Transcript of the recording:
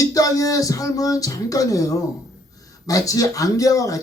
이 땅의 삶은 잠깐이에요. 마치 안개와 같이.